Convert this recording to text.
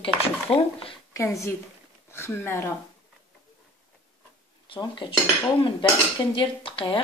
كتشوفوا كنزيد خمارة، نتوما كتشوفوا. من بعد كندير الدقيق.